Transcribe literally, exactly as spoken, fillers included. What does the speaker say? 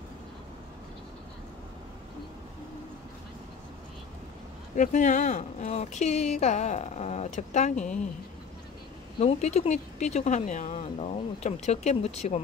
그냥 어, 키가 어, 적당히 너무 삐죽삐죽하면 너무 좀 적게 묻히고.